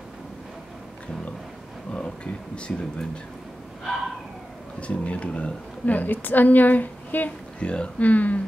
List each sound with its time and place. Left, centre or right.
2.0 s speech: centre
4.7 s speech: left
5.9 s a woman's voice: left
7.6 s a woman's voice: left